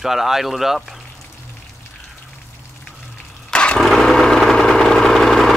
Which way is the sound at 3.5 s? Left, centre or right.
Centre.